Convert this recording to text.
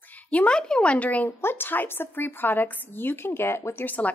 You might be wondering what types of free products you can get with your Select.